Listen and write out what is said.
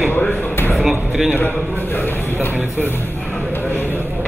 Установка тренера, результат налицо.